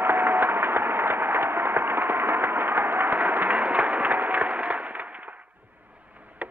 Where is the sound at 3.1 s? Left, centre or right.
Right.